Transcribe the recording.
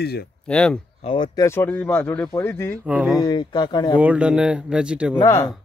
છે. એમ. હવે અત્યારે છોડી મારા જોડે પડી હતી, પેલી કાકાને. ગોલ્ડ અને વેજીટેબલ. ના.